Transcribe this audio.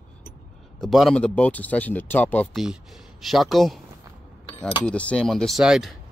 The bottom of the bolt is touching the top of the shackle. I do the same on this side.